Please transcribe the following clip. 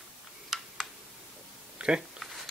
Okay.